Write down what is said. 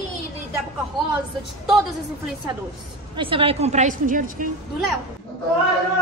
Da Boca Rosa, de todas as influenciadoras. Mas você vai comprar isso com dinheiro de quem? Do Léo.